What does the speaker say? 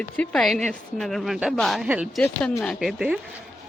తెచ్చి పైన వేస్తున్నారు అనమాట. బాగా హెల్ప్ చేస్తాను నాకైతే.